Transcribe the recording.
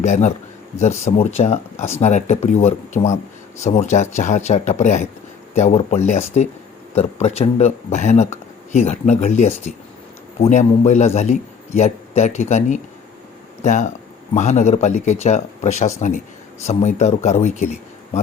Banner जर समोरच्या असणाऱ्या टपरीवर किंवा समोरच्या चहाच्या टपऱ्या आहेत त्यावर पडले असते तर प्रचंड भयानक ही घटना घडली असती. पुण्या मुंबईला झाली या त्या ठिकाणी त्या महानगरपालिकेच्या प्रशासनाने संबंधितावर कारवाई केली.